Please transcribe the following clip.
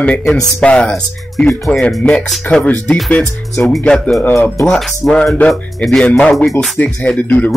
In spies. He was playing max coverage defense, so we got the blocks lined up, and then my wiggle sticks had to do the